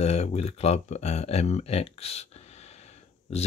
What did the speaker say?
with the club MXZ.